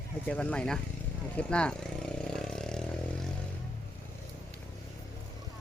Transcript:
ไว้เจอกันใหม่นะในคลิปหน้า